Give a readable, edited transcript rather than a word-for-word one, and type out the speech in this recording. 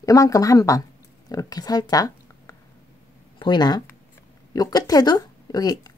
요만큼 한 번 이렇게 살짝 보이나요? 요 끝에도 여기.